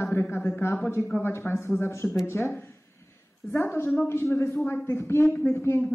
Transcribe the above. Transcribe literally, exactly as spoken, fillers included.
Kadry K D K, podziękować Państwu za przybycie, za to, że mogliśmy wysłuchać tych pięknych, pięknych